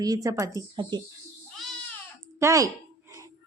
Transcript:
ही चपाती खाते. काय?